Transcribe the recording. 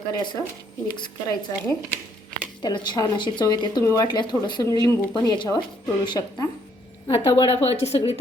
प्रकारे असं मिक्स करायचं आहे. त्याला छान अशी चव येते. तुम्ही वाटल्यास थोडंसं लिंबू पण याच्यावर पिळू शकता. आता वडापावाची सगळी.